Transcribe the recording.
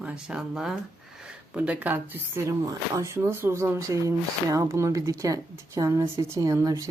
Maşallah. Burada kaktüslerim var. Ay şu nasıl uzamış eğilmiş ya. Bunu bir dikelmesi için yanına bir şey.